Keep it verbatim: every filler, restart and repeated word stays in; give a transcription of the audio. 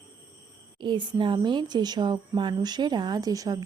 S নামের যেসব মানুষেরা যেসব।